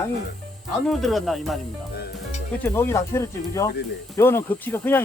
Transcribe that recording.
양이 안으로 들어간다 이 말입니다. 그렇죠? 녹이 다 새었지, 그죠? 그러네. 요는 급치가 그냥.